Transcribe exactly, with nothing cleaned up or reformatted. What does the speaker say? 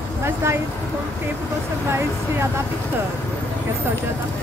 Mas daí, com o tempo, você vai se adaptando. Questão de adaptação.